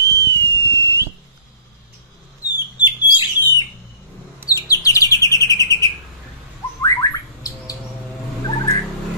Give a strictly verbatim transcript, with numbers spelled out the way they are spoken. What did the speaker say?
(no speech)